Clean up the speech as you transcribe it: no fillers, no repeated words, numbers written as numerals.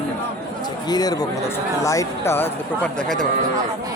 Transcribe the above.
আচ্ছা, গিরের বকনা দর্শক, লাইটটা যদি প্রপার দেখাইতে পারতাম।